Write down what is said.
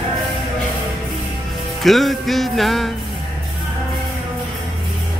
Good, good night.